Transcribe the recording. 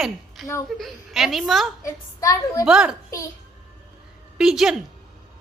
No. Animal? It starts with Bird. P. Pigeon.